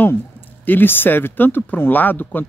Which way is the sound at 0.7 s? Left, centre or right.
Left.